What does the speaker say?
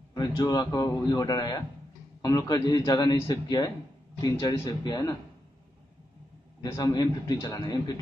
जो आपका ये ऑर्डर आया, हम लोग का ये ज़्यादा नहीं सेव किया है, 3-4 ही सेव किया है ना। जैसे हम M15 चलाना है, M15।